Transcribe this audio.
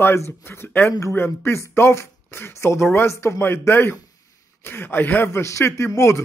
Angry and pissed off, so the rest of my day I have a shitty mood.